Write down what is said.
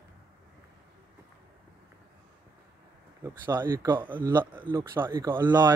Looks like you've got a live.